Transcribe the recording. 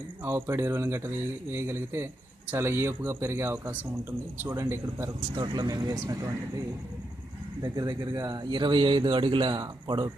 ఆవు పేడ ఎరువులను గట్రా వేయగలిగితే చాలా ఏపుగా పెరిగే అవకాశం ఉంటుంది. చూడండి, ఇక్కడ పెరటి తోటలో మేము వేసినటువంటిది దగ్గర దగ్గరగా 25 అడుగుల పొడవు.